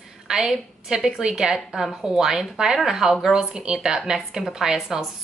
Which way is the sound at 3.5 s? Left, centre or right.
Centre.